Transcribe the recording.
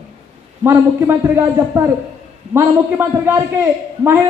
మన ముఖ్యమంత్రి గారు చెప్తారు. మన ముఖ్యమంత్రి గారికి మహిళ.